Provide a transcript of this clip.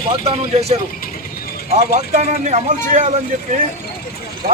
వాగ్దానం చేశారు. ఆ వాగ్దానాన్ని అమలు చేయాలని చెప్పి.